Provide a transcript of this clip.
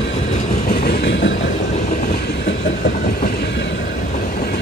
(no speech)